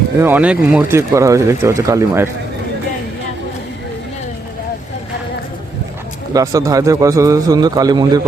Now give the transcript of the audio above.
এখানে অনেক মূর্তি করা হয়েছে দেখতে পাচ্ছ কালী মায়ের। রাস্তার ধারে ধারে কত সুন্দর সুন্দর কালী মন্দির।